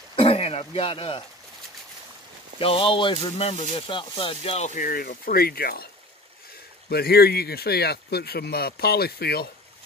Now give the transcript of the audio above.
And I've got, y'all always remember this outside jaw here is a free jaw. But here you can see I've put some polyfill.